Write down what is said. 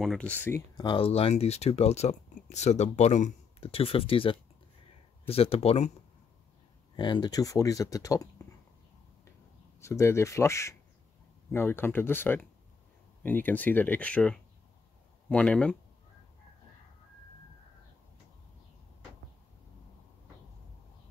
Wanted to see, I'll line these two belts up so the bottom, the 250 is at the bottom and the 240 is at the top. So there they flush. Now we come to this side and you can see that extra 1 mm.